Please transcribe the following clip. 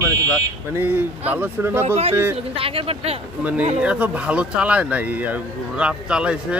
মানে ভালো ছিল না বলতে, মানে এত ভালো চালায় নাই, আর রাফ চালাইছে।